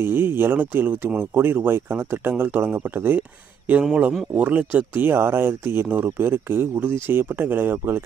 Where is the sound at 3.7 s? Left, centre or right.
Centre.